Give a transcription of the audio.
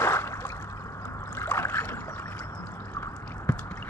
(no speech)